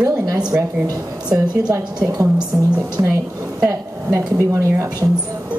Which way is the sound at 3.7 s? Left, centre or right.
Right.